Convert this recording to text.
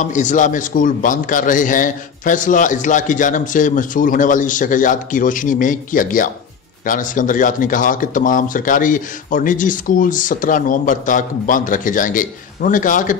अजला में स्कूल बंद कर रहे हैं। फैसला अजला की जानिब से मौसूल होने वाली शिकायत की रोशनी में किया गया। राना सिकंदर हयात ने कहा कि तमाम सरकारी और निजी स्कूल 17 नवंबर तक बंद रखे जाएंगे। उन्होंने कहा कि।